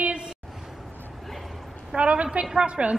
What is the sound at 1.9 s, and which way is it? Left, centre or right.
A woman's voice, right.